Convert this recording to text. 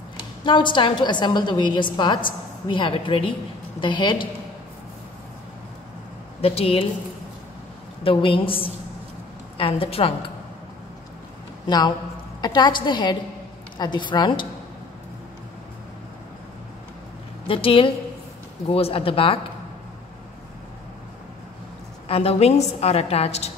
Now it's time to assemble the various parts. We have it ready. The head, the tail, the wings and the trunk. Now attach the head at the front. The tail goes at the back and the wings are attached.